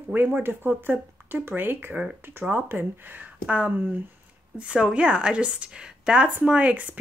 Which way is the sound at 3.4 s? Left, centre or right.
Right.